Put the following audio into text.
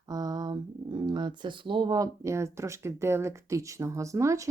Це слово трошки діалектичного значення.